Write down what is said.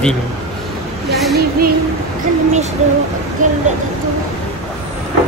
We are leaving. Gonna miss the.